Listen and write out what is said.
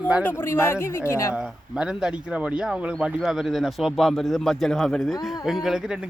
மூன்று புரிவாக்கி விற்கணும். மருந்து அடிக்கிறபடியாக அவங்களுக்கு வடிவாக வருது, என்ன சோப்பா வருது, மஞ்சளமாக வருது. எங்களுக்கு ரெண்டு.